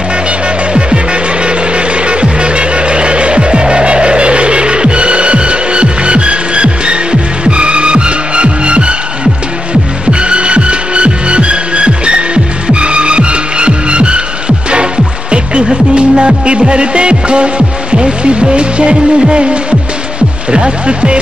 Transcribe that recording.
एक हसीना इधर देखो कैसी बेचैन है, रास्ते।